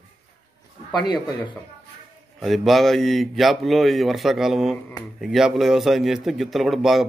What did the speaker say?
పని ఎక్కువ చేస్తాం. అది బాగా ఈ గ్యాప్లో, ఈ వర్షాకాలము ఈ గ్యాప్లో వ్యవసాయం చేస్తే గిత్తలు కూడా బాగా.